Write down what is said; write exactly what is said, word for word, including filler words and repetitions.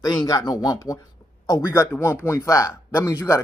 They ain't got no one point. Oh, we got the one point five. That means you got a